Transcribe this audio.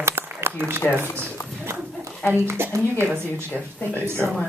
A huge gift. And you gave us a huge gift. Thank you so much.